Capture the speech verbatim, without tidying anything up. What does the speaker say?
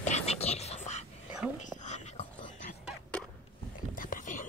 Traz aquele sofá. Não, lá na coluna. Dá pra ver.